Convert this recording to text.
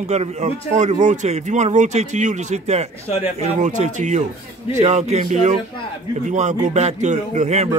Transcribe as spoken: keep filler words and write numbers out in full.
Gotta uh, or to rotate. If you want to rotate to you, just hit that. It'll rotate to you. See how it came to you? If you want to go back to the hamburger.